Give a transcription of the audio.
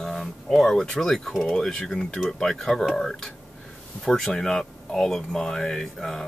Or what's really cool is you can do it by cover art. Unfortunately, not all of my